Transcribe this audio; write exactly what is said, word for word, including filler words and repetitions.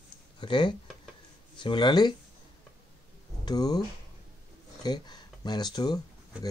Okay, similarly two, okay, minus two, okay.